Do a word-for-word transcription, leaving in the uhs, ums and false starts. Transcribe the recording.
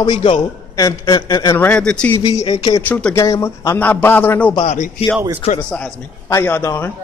We go. And, and, and Randy T V, A K A Truth the Gamer, I'm not bothering nobody. He always criticizes me. How y'all doing?